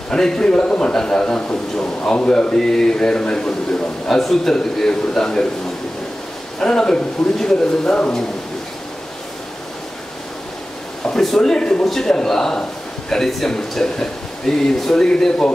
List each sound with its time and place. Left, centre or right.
0.1 s a man's voice: centre
6.6 s a man's voice: centre
7.8 s speech: centre
11.1 s a man's voice: centre